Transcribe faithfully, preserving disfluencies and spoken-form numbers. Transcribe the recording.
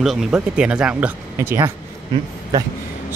Lượng mình bớt cái tiền nó ra cũng được anh chị ha. Ừ, đây.